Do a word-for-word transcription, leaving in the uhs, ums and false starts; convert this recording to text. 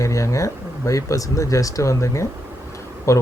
ஏரியாங்க. Bypass வந்து just வந்துங்க. ஒரு.